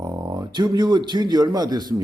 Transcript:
지금 이거 지은 지 얼마 됐습니까?